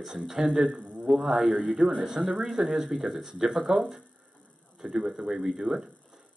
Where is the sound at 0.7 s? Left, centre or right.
Right.